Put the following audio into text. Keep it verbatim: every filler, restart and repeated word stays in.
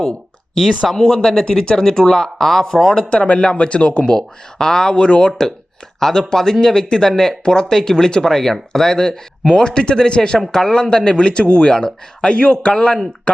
ഈ സമൂഹം തന്നെ തിരിച്ചറിഞ്ഞിട്ടുള്ള ആ ഫ്രോഡുത്തരമെല്ലാം വെച്ച് നോക്കുമ്പോൾ ആ ഒരു വോട്ട് അത് പതിഞ്ഞ വ്യക്തി തന്നെ പുറത്തേക്ക് വിളിച്ചു പറയുകയാണ്. അതായത് മോഷ്ടിച്ചതിന് ശേഷം കള്ളൻ തന്നെ വിളിച്ചു കൂവുകയാണ്, അയ്യോ കള്ളൻ.